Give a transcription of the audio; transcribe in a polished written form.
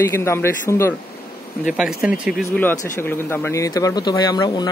কিন্তু আমরা এই সুন্দর যে পাকিস্তানি থ্রি পিসগুলো আছে সেগুলো কিন্তু আমরা নিয়ে নিতে পারবো। তো ভাই আমরা।